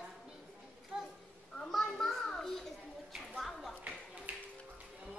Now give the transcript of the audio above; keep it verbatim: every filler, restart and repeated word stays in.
Because uh, my mom is more Chihuahua.